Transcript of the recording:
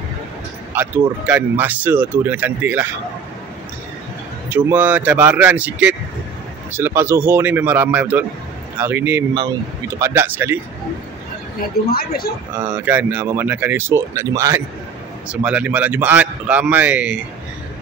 Aturkan masa tu dengan cantik lah. Cuma cabaran sikit selepas Zuhur ni memang ramai betul. Hari ni memang begitu padat sekali. Nak Jumaat besok. Kan, memandangkan esok nak Jumaat. Semalam ni malam Jumaat, ramai.